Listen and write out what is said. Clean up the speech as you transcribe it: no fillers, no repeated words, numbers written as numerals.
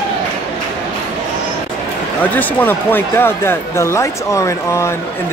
I just want to point out that the lights aren't on in